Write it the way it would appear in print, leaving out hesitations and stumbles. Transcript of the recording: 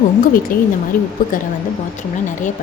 உங்கள் வீட்லேயும் இந்த மாதிரி உப்பு கரை வந்து பாத்ரூமில் நிறைய.